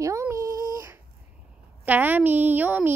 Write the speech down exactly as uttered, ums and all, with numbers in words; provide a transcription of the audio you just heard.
요미. 까미 요미.